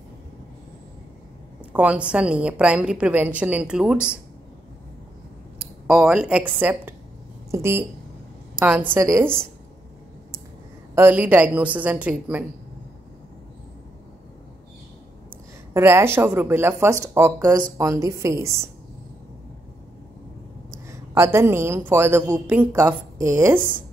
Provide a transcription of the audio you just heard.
कौन सा नहीं है? Primary prevention includes all except, the answer is early diagnosis and treatment. Rash of rubella first occurs on the face. Other name for the whooping cough is?